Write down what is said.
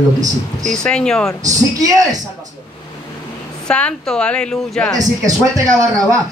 Lo que hiciste. Sí, Señor. Si quieres salvación. Santo, aleluya. Es decir, que suelten a Barrabás.